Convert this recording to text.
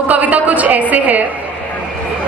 कविता कुछ ऐसे है।